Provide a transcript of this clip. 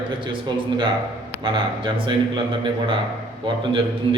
చేసుకోవాల్సిందిగా మన జన సైనికులందరినీ కూడా కోరటం జరుగుతుంది.